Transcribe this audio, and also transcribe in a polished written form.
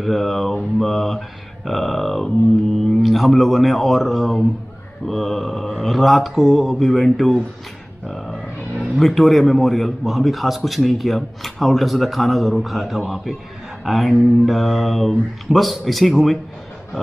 हम लोगों ने और रात को we went to Victoria Memorial, वहाँ भी खास कुछ नहीं किया। हाँ, उल्टा सीधा खाना ज़रूर खाया था वहाँ पे। एंड बस ऐसे ही घूमे।